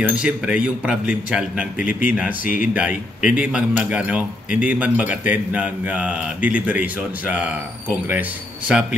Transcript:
Yun, siyempre, yung problem child ng Pilipinas, si Inday, hindi man mag-attend ng deliberation sa Congress sa